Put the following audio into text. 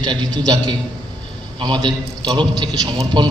এটা ঋতুদাকে আমাদের তরফ থেকে সমর্পণ।